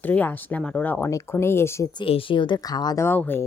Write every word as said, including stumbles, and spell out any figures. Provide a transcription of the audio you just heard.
আসলাম আর ওরা অনেকক্ষণেই এসেছে, এসে ওদের খাওয়া দাওয়াও হয়ে।